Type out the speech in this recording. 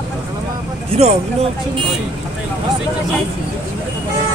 Kino, kino.